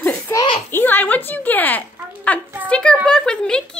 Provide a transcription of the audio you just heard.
Eli, what'd you get? A sticker book with Mickey?